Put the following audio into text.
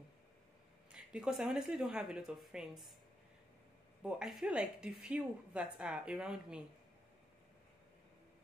Because I honestly don't have a lot of friends. But I feel like the few that are around me.